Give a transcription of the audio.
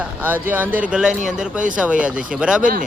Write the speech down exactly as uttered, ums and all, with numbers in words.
આ જે અંદર ગલાની અંદર પૈસા વયા જશે, બરાબર ને?